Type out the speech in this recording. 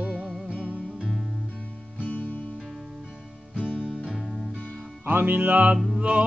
A mi lado.